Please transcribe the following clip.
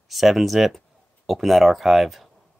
7-zip, open that archive.